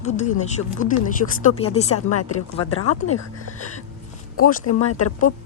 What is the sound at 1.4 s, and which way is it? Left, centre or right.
Speech, centre.